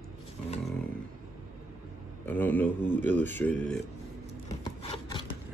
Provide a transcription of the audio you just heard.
I don't know who illustrated it.